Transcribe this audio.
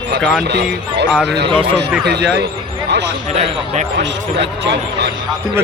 গানটি আর দর্শক দেখে যায়। এটা ব্যাক ছবি। তুলবো।